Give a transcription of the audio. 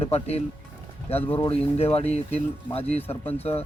पाटील, त्याचबरोबर इंगेवाडी येथील माजी सरपंच.